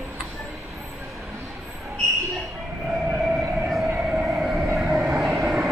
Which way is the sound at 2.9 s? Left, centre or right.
Centre.